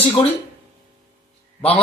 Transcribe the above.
করি। বাংলা।